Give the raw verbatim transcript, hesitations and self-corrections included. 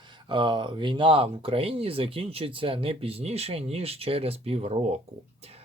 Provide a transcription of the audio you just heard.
Е, Війна в Україні закінчиться не пізніше, ніж через півроку.